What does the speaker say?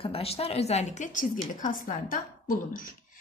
Arkadaşlar özellikle çizgili kaslarda bulunur.